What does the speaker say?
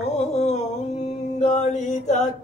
Lalita.